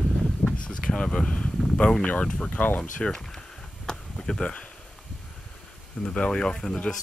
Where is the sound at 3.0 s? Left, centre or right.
Centre.